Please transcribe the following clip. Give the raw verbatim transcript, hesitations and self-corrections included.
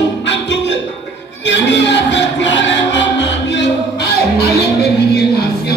Antonio. Nyami efe kura le mama mi o. Ayi ayé bèbí ni àfíà.